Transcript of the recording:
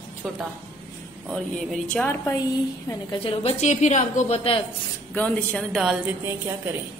छोटा। और ये मेरी चारपाई, मैंने कहा चलो बच्चे फिर आपको पता है गंद शंद डाल देते हैं, क्या करें।